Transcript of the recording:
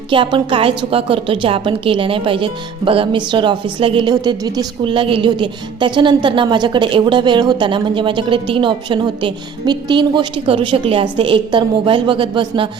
की आपण काय चुका करतो ज्या आपण केल्या नाही पाहिजेत. बघा, मिस्टर ऑफिसला गेले होते, द्विती स्कूलला गेली होती. त्याच्यानंतर ना माझ्याकडे एवढा वेळ होता ना, म्हणजे माझ्याकडे तीन ऑप्शन होते. मी तीन गोष्टी करू शकले असते. एक तर मोबाईल बघत बसणं.